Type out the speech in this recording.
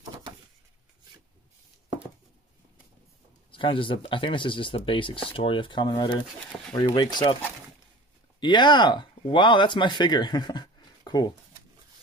It's kind of just I think this is just the basic story of Kamen Rider, where he wakes up. Yeah! Wow, that's my figure. Cool.